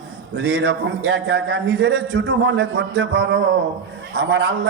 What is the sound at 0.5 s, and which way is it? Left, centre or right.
Speech, right.